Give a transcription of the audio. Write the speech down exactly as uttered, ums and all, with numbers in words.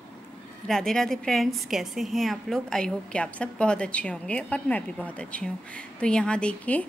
Radhe Radhe friends, कैसे हैं आप लोग? I hope कि आप सब बहुत अच्छे होंगे और मैं भी बहुत अच्छी हूँ। तो यहाँ देखिए।